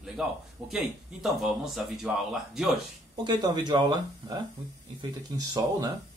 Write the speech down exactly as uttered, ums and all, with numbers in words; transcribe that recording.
Legal? Ok? Então vamos à videoaula de hoje. Ok, então a videoaula, né? Feita aqui em sol, né?